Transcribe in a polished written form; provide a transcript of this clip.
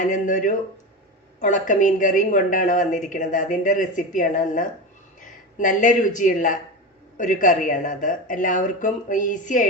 ഞാനിന്നൊരു ഉണക്കമീൻ കറിയും കൊണ്ടാണ് വന്നിരിക്കുന്നത്. അതിന്റെ റെസിപ്പിയാണ് അന്ന്. നല്ല രുചിയുള്ള ഒരു കറിയാണത്. എല്ലാവർക്കും ഈസി.